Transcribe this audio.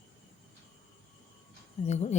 দেখুন।